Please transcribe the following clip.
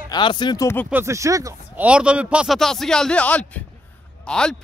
Ersin'in topuk pası şık. Orada bir pas hatası geldi. Alp. Alp.